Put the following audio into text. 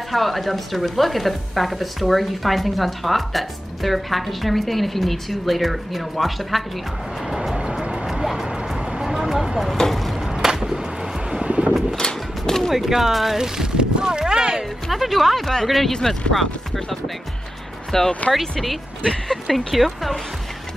That's how a dumpster would look at the back of a store. You find things on top, that's their package and everything, and if you need to later, you know, wash the packaging off. Yeah, my mom loves those. Oh my gosh. All right. Guys, neither do I, but we're gonna use them as props for something. So Party City, thank you. So.